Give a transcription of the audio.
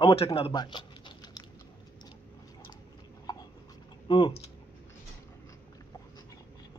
I'm gonna take another bite.